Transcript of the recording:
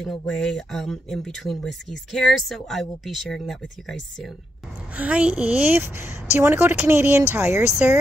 Away in between Whiskey's care, so I will be sharing that with you guys soon. Hi, Eve. Do you want to go to Canadian Tire, sir?